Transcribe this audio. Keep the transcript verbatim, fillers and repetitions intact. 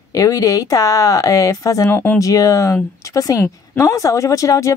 Eu irei tá, é, fazendo um dia, tipo assim, nossa, hoje eu vou tirar o dia.